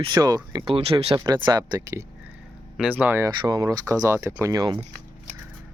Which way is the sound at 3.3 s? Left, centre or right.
Right.